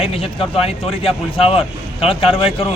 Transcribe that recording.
निषेध करतो आणि त्वरित या पोलिसावर कडक कारवाई करून.